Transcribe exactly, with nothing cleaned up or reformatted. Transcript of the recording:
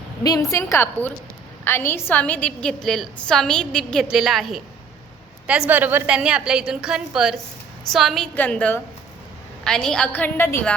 भीमसेन कापूर आणि स्वामी दीप घेतले स्वामी दीप घेतलेला आहे. त्याचबरोबर त्यांनी आपल्या इथून खनपर्स, स्वामी गंध आणि अखंड दिवा.